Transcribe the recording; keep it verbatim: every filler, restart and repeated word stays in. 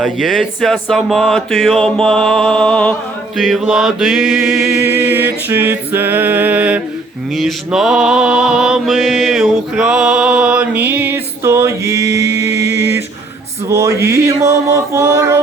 Дається сама ти, о мати, владичице, між нами у храмі стоїш, своїм омофором.